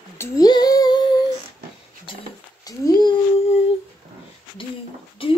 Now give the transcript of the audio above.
Do, do, do, do, do.